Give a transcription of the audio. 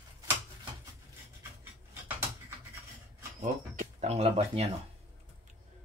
Okay, ang labas niya, no.